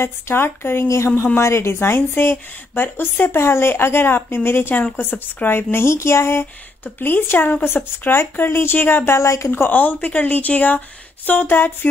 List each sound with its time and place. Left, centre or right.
0.0 s a woman's voice: left
0.8 s a woman's voice: left
1.7 s a woman's voice: left
4.9 s speech: left
5.9 s speech: left
6.8 s a woman's voice: left
9.1 s a woman's voice: left
9.7 s speech: left